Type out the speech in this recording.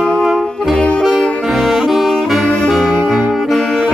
(no speech)